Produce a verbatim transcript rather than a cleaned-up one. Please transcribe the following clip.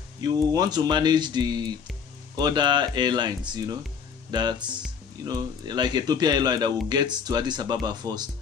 You want to manage the other airlines, you know, that, you know, like Ethiopia Airline that will get to Addis Ababa first.